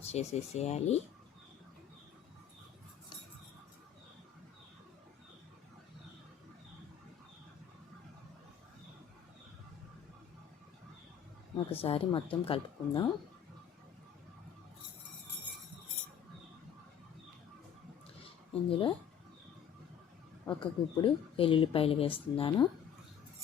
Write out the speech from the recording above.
చేసేసేయాలి. ఒకసారి మొత్తం కలుపుకుందాం. ఇందులో ఒక గుప్పుడు వెల్లుల్లిపాయలు వేస్తున్నాను.